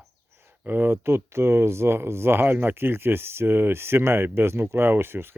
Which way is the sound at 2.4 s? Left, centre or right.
Right.